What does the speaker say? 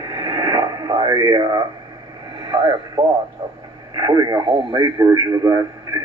I have thought of putting a homemade version of that.